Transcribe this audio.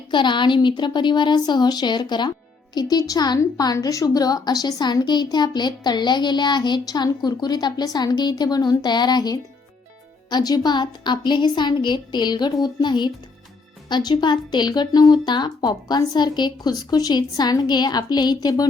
करा आणि मित्रपरिवारासह शेअर करा. किती छान पांढरे शुभ्र असे सांडगे इथे आपले तळल्या गेले आहेत. छान कुरकुरीत आपले सांडगे इथे बनवून तयार आहेत. अजिबात आपले हे सांडगे तेलकट होत नाहीत. अजिबात तेलकट न होता पॉपकॉर्नसारखे खुसखुशीत सांडगे आपले इथे बनवून.